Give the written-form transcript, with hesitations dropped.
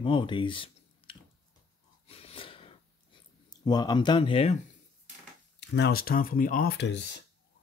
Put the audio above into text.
More of these. Well, I'm done here. Now it's time for me afters.